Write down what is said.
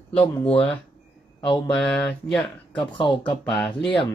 ล้มงัว เอามาเยียะกับข้าวกับป๋าเลี้ยง